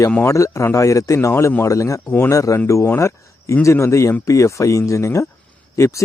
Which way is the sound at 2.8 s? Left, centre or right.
Left.